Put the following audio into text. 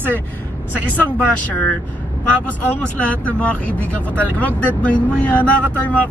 Kasi sa isang basher, tapos almost lahat ng mga kaibigan ko talaga, mag-deadmine mo yan. Nakakatawa yung mga